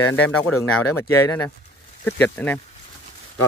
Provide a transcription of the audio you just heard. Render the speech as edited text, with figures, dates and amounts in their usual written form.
Anh em đâu có đường nào để mà chê nữa anh em. Khích kịch anh em. Rồi.